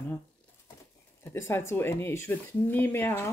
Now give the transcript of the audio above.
Ne? Das ist halt so, ey, nee, ich würde nie mehr.